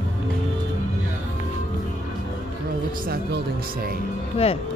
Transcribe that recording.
Girl, what's that building say? Where?